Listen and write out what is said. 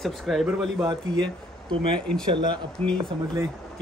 Subscriber वाली बात की है तो मैं इंशाल्लाह अपनी समझ लें।